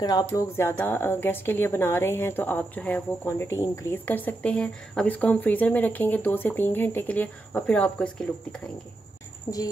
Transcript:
अगर आप लोग ज़्यादा गेस्ट के लिए बना रहे हैं तो आप जो है वो क्वांटिटी इंक्रीज़ कर सकते हैं। अब इसको हम फ्रीज़र में रखेंगे 2 से 3 घंटे के लिए और फिर आपको इसकी लुक दिखाएंगे। जी।